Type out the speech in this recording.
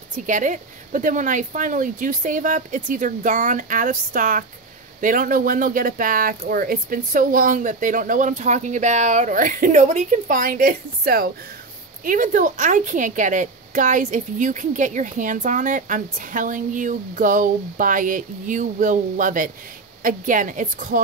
to get it. But then when I finally do save up, it's either gone, out of stock, they don't know when they'll get it back, or it's been so long that they don't know what I'm talking about, or nobody can find it. So even though I can't get it, guys, if you can get your hands on it, I'm telling you, go buy it. You will love it. Again, it's called